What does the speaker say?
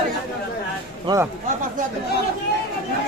দাদা।